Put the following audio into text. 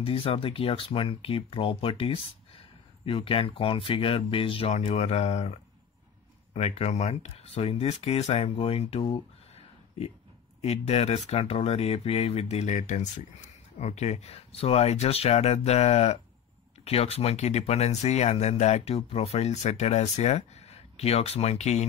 These are the KioskMonkey properties you can configure based on your requirement. So in this case, I am going to hit the REST controller API with the latency. Okay, so I just added the KioskMonkey dependency and then the active profile set it as a KioskMonkey.